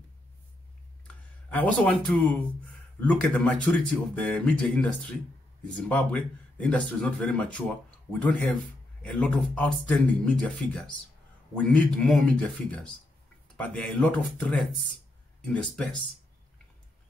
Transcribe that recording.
I also want to look at the maturity of the media industry in Zimbabwe. The industry is not very mature. We don't have a lot of outstanding media figures. We need more media figures. But there are a lot of threats in the space.